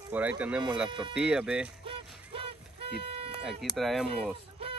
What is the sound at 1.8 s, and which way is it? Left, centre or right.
Vehicle, centre.